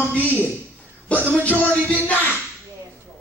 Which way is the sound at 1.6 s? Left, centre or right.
Left.